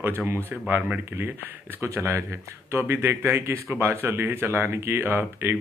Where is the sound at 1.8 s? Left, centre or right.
Right.